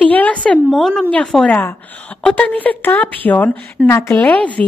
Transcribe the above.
Γέλασε μόνο μια φορά, όταν είδε κάποιον να κλέβει.